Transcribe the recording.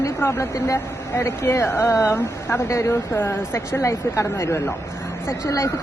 പ്രോബ്ലത്തിന്റെ ഇടയ്ക്ക് അവരുടെ ഒരു സെക്ഷൽ ലൈഫ് കടന്നു വരുമല്ലോ. Sexual life.